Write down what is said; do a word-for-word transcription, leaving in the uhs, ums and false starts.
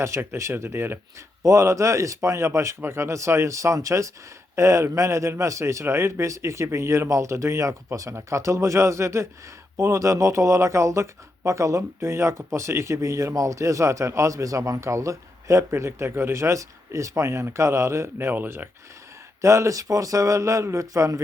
Gerçekleşirdi diyelim. Bu arada İspanya Başbakanı Sayın Sanchez, eğer men edilmezse İsrail, biz iki bin yirmi altı Dünya Kupası'na katılmayacağız dedi. Bunu da not olarak aldık. Bakalım Dünya Kupası iki bin yirmi altıya zaten az bir zaman kaldı. Hep birlikte göreceğiz İspanya'nın kararı ne olacak. Değerli spor severler, lütfen